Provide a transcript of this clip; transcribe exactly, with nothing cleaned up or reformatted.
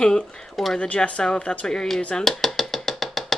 Paint or the gesso if that's what you're using.